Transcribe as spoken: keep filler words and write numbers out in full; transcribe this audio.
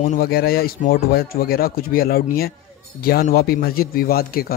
Phone वगैरह या smart watch वगैरह कुछ भी अलाउड नहीं है, ज्ञानवापी मस्जिद विवाद के कारण।